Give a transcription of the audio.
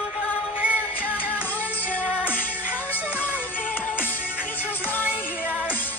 How should I feel? Creatures lying here.